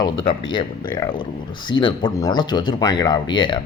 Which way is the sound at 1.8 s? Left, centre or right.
Centre.